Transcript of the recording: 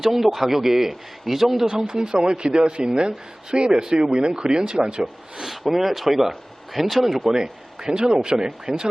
정도 가격에 이 정도 상품성을 기대할 수 있는 수입 SUV는 그리 흔치가 않죠. 오늘 저희가 괜찮은 조건에 괜찮은 옵션에 괜찮은